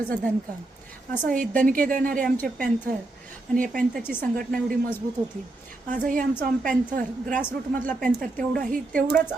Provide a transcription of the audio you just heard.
दणका. असं हे दणके देणारे आमचे पॅन्थर आणि या पॅन्थरची संघटना एवढी मजबूत होती. आजही आमचा पॅन्थर, ग्रासरूटमधला पॅन्थर तेवढाच.